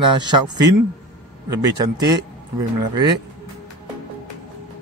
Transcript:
Shark fin, lebih cantik, lebih menarik.